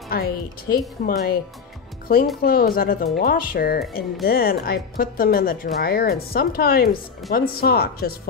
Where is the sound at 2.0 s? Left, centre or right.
Left.